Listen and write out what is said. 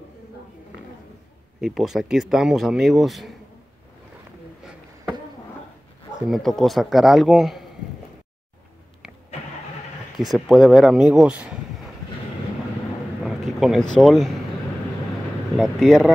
Y pues aquí estamos, amigos. Si me tocó sacar algo. Aquí se puede ver, amigos. Aquí con el sol, la tierra.